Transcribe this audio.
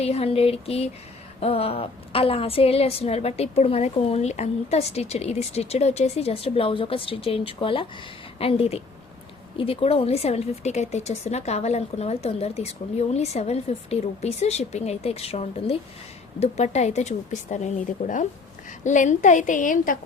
300కి అలా సేల్ చేస్తున్నారు. బట్ ఇప్పుడు మనకు ఓన్లీ అంత స్టిచ్డ్. ఇది స్టిచ్డ్ వచ్చేసి జస్ట్ బ్లౌజ్ ఒక స్టిచ్ చేయించుకోవాలా. అండ్ ఇది కూడా ఓన్లీ 750కి అయితే ఇచ్చేస్తున్నా. కావాలనుకున్న వాళ్ళు తొందర తీసుకోండి. Only 750 rupees, shipping అయితే ఎక్స్ట్రా ఉంటుంది. దుప్పట్టా అయితే చూపిస్తాను నేను. ఇది కూడా లెంత్ అయితే ఏం తక్కువ.